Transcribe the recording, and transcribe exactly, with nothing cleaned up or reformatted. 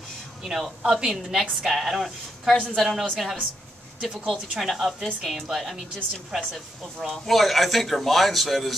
You know, upping the next guy. I don't. Carson's, I don't know, is going to have a difficulty trying to up this game, but I mean, just impressive overall. Well, I, I think their mindset is.